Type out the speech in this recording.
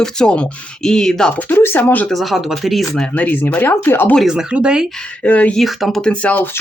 В цьому. І да, повторюся, можете загадувати різне на різні варіанти або різних людей, їх там потенціал в